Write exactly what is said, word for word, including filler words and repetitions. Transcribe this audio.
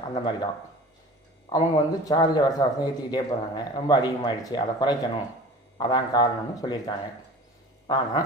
அந்த மாதிரி தான் அவங்க வந்து சார்ஜை வருஷம் வருஷம் ஏற்றிக்கிட்டே போகிறாங்க. ரொம்ப அதிகமாகிடுச்சு, அதை குறைக்கணும், அதான் காரணம்னு சொல்லியிருக்காங்க. ஆனால்.